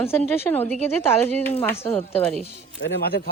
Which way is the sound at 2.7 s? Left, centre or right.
Left.